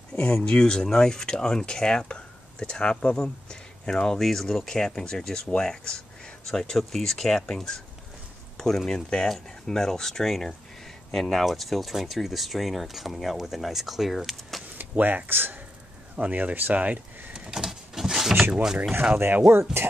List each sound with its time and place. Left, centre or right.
0.1 s speech: centre
14.8 s speech: right
16.2 s speech: right
17.5 s a sound: centre
18.5 s speech: centre
19.1 s speech: right